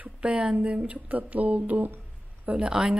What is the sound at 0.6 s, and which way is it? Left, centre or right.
Speech, right.